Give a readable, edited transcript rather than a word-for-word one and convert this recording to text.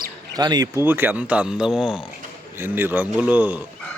కానీ ఈ పువ్వుకి ఎంత అందమో, ఎన్ని రంగులు.